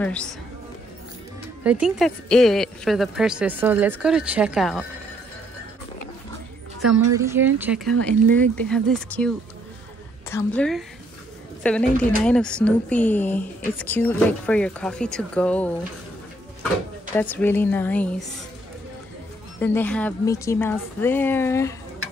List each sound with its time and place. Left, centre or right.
1.6 s speech: centre
6.8 s speech: centre
10.3 s speech: centre
17.1 s speech: centre
19.6 s speech: centre